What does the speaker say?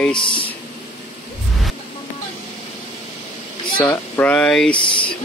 Sa price.